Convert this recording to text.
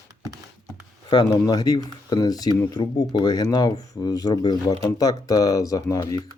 Феном нагрів каналізаційну трубу, повигинав, зробив два контакта, загнав їх.